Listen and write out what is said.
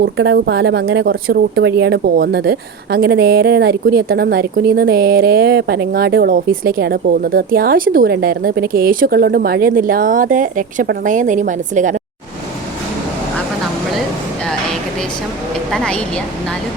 ഊർക്കടവ് പാലം അങ്ങനെ കുറച്ച് റൂട്ട് വഴിയാണ് പോകുന്നത്. അങ്ങനെ നേരെ നരിക്കുനി എത്തണം. നരിക്കുനിയിൽ നിന്ന് നേരെ പനങ്ങാട് ഉള്ള ഓഫീസിലേക്കാണ് പോകുന്നത്. അത്യാവശ്യം ദൂരം ഉണ്ടായിരുന്നു. പിന്നെ കേശുവൊക്കെ ഉള്ളതുകൊണ്ട് മഴയൊന്നുമില്ലാതെ രക്ഷപ്പെടണേന്ന് ഇനി മനസ്സിൽ. കാരണം അപ്പം നമ്മൾ ഏകദേശം എത്താനായില്ല, എന്നാലും.